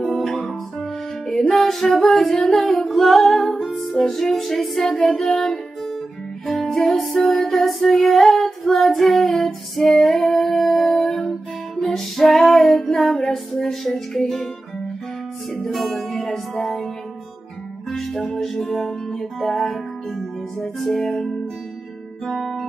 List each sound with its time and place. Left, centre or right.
0.0 s music: centre
1.3 s female singing: centre
2.7 s music: centre
5.0 s guitar: centre
6.4 s music: centre
7.5 s child singing: centre
10.5 s music: centre
13.1 s music: centre
13.5 s music: centre
15.5 s music: centre
16.2 s music: centre
17.8 s music: centre
22.2 s guitar: centre